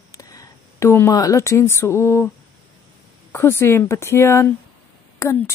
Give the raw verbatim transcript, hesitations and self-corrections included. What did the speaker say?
Tumah la ṭin suh u. Khawzim Pathian. Kan.